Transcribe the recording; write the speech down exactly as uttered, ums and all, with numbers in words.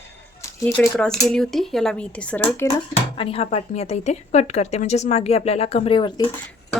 ही इकडे क्रॉस गेली होती, याला मी इथे सरळ केलं आणि हा पार्ट मी आता इथे कट करते. म्हणजेच मागे आपल्याला कमरेवरती.